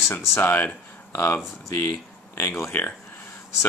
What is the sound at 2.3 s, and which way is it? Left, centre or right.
Speech, left.